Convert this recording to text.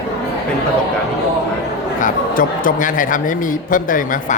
เป็นประสบการณ์ที่เยอะมาก ครับจบงานถ่ายทำนี้มีเพิ่มเติมอีกไหมฝาก